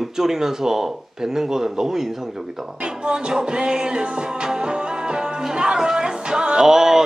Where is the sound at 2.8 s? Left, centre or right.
Right.